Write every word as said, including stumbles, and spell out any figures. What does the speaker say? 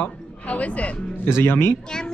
How is it? Is it yummy? Yummy.